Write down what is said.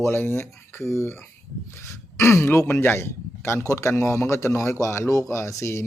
อะไรเงี้ยคือ ลูกมันใหญ่ การคดการงอมันก็จะน้อยกว่าลูก4